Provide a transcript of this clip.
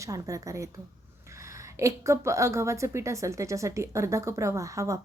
छान प्रकारे येतो. 1 कप गव्हाचं पीठ असेल त्याच्यासाठी अर्धा कप रवा हा वापर.